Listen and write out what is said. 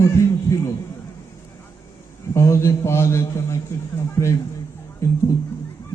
কঠিন ছিল, সহজে পাওয়া যেত না কৃষ্ণ প্রেম, কিন্তু।